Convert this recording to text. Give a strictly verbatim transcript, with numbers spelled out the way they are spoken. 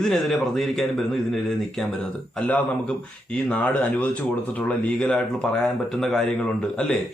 ഇതിനെതിരെ പ്രതികരിക്കാനും വരുന്നത്, ഇതിനെതിരെ നിൽക്കാൻ വരുന്നത്. അല്ലാതെ നമുക്ക് ഈ നാട് അനുവദിച്ചു കൊടുത്തിട്ടുള്ള ലീഗലായിട്ടുള്ള പറയാൻ പറ്റുന്ന കാര്യങ്ങളുണ്ട്, അല്ലേ?